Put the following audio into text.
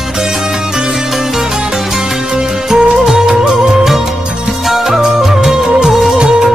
(no speech)